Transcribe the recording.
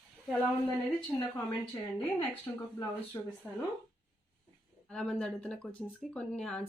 ఎలా ఉందనేది చిన్న కామెంట్ చేయండి. నెక్స్ట్ ఇంకొక బ్లౌజ్ చూపిస్తాను. చాలామంది అడుగుతున్న క్వశ్చన్స్కి కొన్ని ఆన్సర్.